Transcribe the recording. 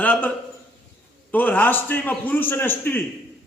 બરાબર? તો રાસ છે એમાં પુરુષ અને સ્ત્રી.